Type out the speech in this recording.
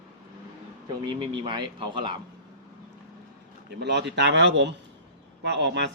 ช่วงนี้ไม่มีไม้เผาข้าวหลาม เดี๋ยวมารอติดตามนะครับผม ว่าออกมา